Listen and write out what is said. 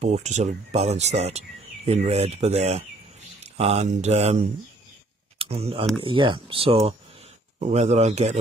Bought to sort of balance that in red, but there. And yeah, so whether I get